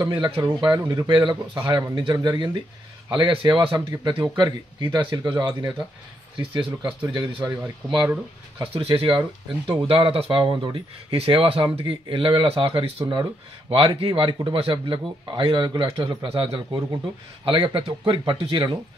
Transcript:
9 లక్షల రూపాయలు నిరుపేదలకు సహాయం అందించడం జరిగింది. అలాగే సేవా సమితికి ప్రతి ఒక్కరికి గీతా సిల్కజో అధినేత క్రీస్తులు కస్తూరి జగదీశ్వరి వారి కుమారుడు కస్తూరి శేషి గారు ఎంతో ఉదారత స్వభావంతో ఈ సేవా సమితికి ఎల్లవెల్ల సహకరిస్తున్నాడు. వారికి వారి కుటుంబ సభ్యులకు ఆయురారోగ్యాలు అష్టోత్తరాలు ప్రసాదించాలని కోరుకుంటూ, అలాగే ప్రతి ఒక్కరికి పట్టు చీరను.